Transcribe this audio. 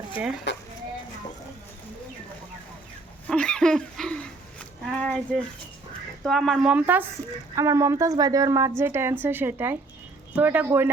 এই যে তো আমার মমতাজ ভাই দেওয়ার মাছ যেটা আনছে সেটাই। তো এটা গয়না।